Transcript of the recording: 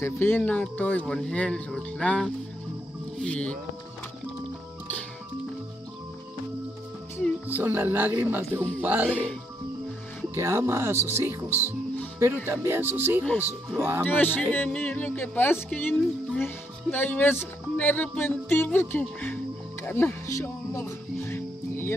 Josefina, to ib'onjel xotla y son las lágrimas de un padre que ama a sus hijos, pero también sus hijos lo aman a él. Tyoxi we mi, lo que pasa es que yin hay veces me arrepentí porque kana xoloq.